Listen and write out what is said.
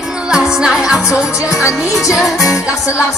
Last night I told you I need you. That's the last.